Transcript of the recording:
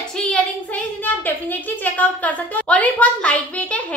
अच्छे इयररिंग्स हैं जिन्हें आप डेफिनेटली चेकआउट कर सकते हो और ये बहुत लाइट वेट है।